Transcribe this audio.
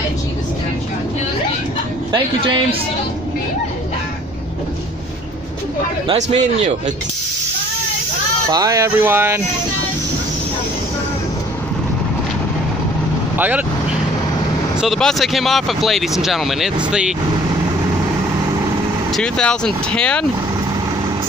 Thank you, James. Nice meeting you. Bye, everyone. I got it. So the bus I came off of, ladies and gentlemen, it's the 2010.